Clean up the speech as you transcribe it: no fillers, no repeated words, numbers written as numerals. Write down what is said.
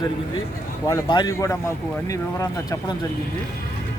జరిగింది. వాళ్ళ భార్య కూడా మాకు అన్ని వివరంగా చెప్పడం జరిగింది.